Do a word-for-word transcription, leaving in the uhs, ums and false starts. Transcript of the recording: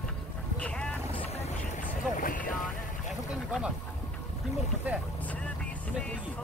계속, 계속 당기고 가만. 힘으로 붙대. 힘에 떼기.